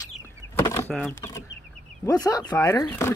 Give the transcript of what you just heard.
So, what's up, fighter? What